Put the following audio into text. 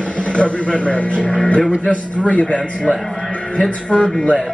Every event matters. There were just 3 events left. Pittsford led.